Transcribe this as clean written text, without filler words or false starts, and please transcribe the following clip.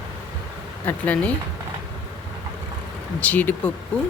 అట్లనే జీడిపప్పు.